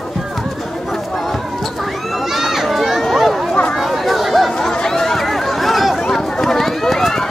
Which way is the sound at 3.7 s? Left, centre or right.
Centre.